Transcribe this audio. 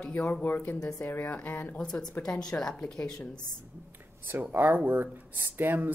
Your work in this area and also its potential applications. So our work stems